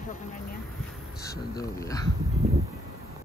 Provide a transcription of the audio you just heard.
საცდომია.